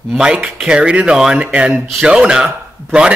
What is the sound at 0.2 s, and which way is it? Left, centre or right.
Speech, centre.